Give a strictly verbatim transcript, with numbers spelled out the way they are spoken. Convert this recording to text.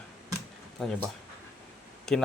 Ito nyo ba?